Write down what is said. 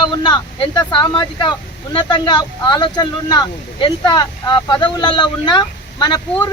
ఉన్నా, ఎంత సామాజిక ఉన్నతంగా ఆలోచనలున్నా, ఎంత పదవులలో ఉన్నా మన.